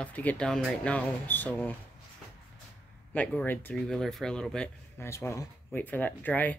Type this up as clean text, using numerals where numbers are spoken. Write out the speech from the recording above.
Have to get down right now, so might go ride three-wheeler for a little bit. Might as well wait for that to dry.